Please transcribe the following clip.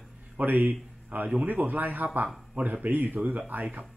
我哋用呢個拉哈伯，我哋去比喻到呢個埃及。